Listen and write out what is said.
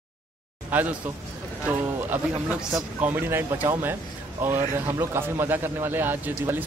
हाय दोस्तों, तो अभी हम लोग सब कॉमेडी नाइट बचाओ में और हम लोग काफ़ी मज़ा करने वाले हैं आज दिवाली।